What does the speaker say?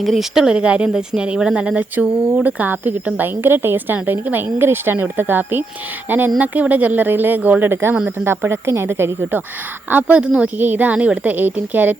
ഭയങ്കര ഇഷ്ടമുള്ളൊരു കാര്യം എന്താ വെച്ച് കഴിഞ്ഞാൽ ഇവിടെ നല്ല നല്ല ചൂട് കാപ്പി കിട്ടും. ഭയങ്കര ടേസ്റ്റാണ് കേട്ടോ. എനിക്ക് ഭയങ്കര ഇഷ്ടമാണ് ഇവിടുത്തെ കാപ്പി. ഞാൻ എന്നൊക്കെ ഇവിടെ ജ്വല്ലറിയിൽ ഗോൾഡ് എടുക്കാൻ വന്നിട്ടുണ്ട്, അപ്പോഴൊക്കെ ഞാൻ ഇത് കഴിക്കും കേട്ടോ. അപ്പോൾ ഇത് നോക്കിക്കേ, ഇതാണ് ഇവിടുത്തെ 18 ക്യാരറ്റ്.